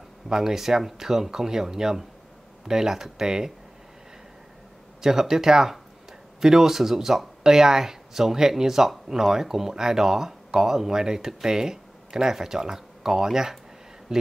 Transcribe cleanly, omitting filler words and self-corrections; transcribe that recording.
và người xem thường không hiểu nhầm đây là thực tế. Trường hợp tiếp theo, video sử dụng giọng AI giống hệt như giọng nói của một ai đó có ở ngoài đời thực tế. Cái này phải chọn là có nha.